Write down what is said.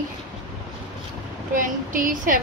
27।